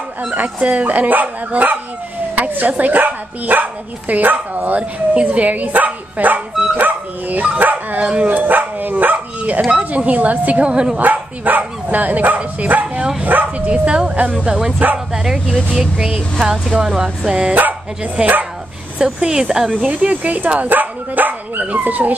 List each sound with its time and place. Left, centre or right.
0.6 s speech: right
10.7 s speech: centre
11.0 s a woman's voice: right; by 14.7 s centre
15.2 s a woman's voice: centre
17.6 s speech: right
19.0 s a woman's voice: centre
19.8 s speech: right